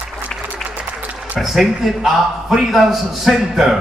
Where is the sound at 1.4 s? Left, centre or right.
Centre.